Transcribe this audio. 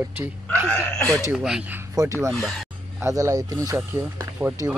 40, 41, 41 भयो। आजलाई यति नै सकियो। 41।